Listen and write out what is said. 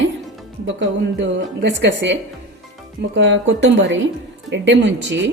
ಬೊಕ ಒಂದು ಗಸಗಸೆ, ಬೊಕ ಕೊತ್ತಂಬರಿ, ಎಡ್ಡೆ ಮುಂಚಿ.